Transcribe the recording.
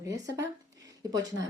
Себе і починає.